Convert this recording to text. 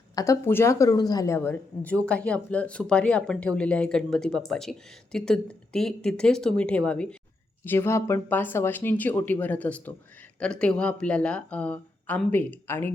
आता पूजा करून झाल्यावर जो काही आपलं सुपारी आपण ठेवलेली आहे गणपती बाप्पाची, ती तिथेच तुम्ही ठेवावी. जेव्हा आपण 5 सवाष्णींची ओटी भरत असतो तर तेव्हा आपल्याला आंबे आणि